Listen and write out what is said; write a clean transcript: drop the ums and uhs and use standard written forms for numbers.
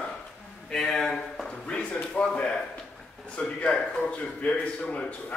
And the reason for that, so you got cultures very similar to